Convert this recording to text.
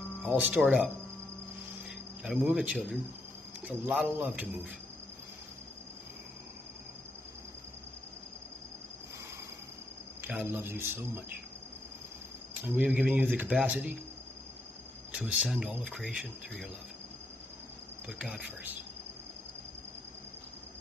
All stored up. Got to move it, children. It's a lot of love to move. God loves you so much. And we have given you the capacity to ascend all of creation through your love. Put God first.